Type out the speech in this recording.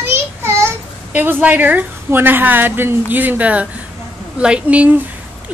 It was lighter when I had been using the lightning.